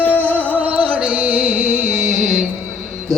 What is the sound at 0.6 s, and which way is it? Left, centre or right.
Music, right.